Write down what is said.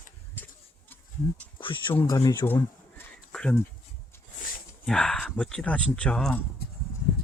쿠션감이 좋은 그런, 야, 멋지다 진짜.